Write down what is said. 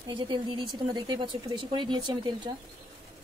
এই যে তেল দিয়ে দিয়েছি, তোমরা দেখতেই পাচ্ছ একটু বেশি করেই দিয়েছি আমি তেলটা।